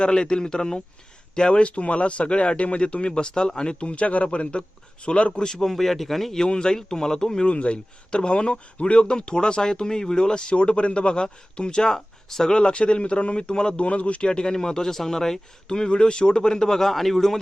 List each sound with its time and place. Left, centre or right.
0.0 s speech: left
5.5 s speech: centre
6.4 s speech: centre
7.4 s speech: left; by 12.5 s centre
12.5 s speech: left
13.8 s speech: left; by 17.4 s centre